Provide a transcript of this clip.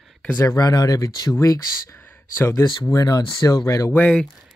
because I run out every 2 weeks. So this went on sale right away.